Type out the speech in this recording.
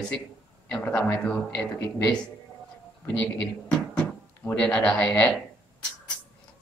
Basic. Yang pertama itu yaitu kick bass, bunyi kayak gini. Kemudian ada hi-hat.